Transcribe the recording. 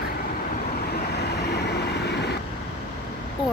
Or